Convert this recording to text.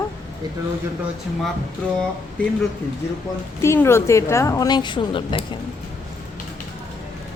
এটার ওজনটা হচ্ছে মাত্র 3 রতি, 0. 3 রতি। এটা অনেক সুন্দর দেখেন।